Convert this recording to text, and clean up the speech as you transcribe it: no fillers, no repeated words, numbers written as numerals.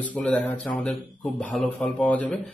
Use করলে দেখা যাচ্ছে আমাদের খুব ভালো ফল পাওয়া যাবে।